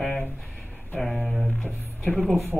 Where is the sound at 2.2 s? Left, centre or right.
Centre.